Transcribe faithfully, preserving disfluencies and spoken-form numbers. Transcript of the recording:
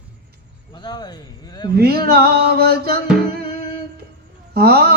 વીણાવજંત.